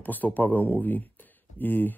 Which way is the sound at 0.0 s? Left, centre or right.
Left.